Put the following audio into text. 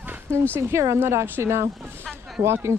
And you see here, I'm not actually now walking.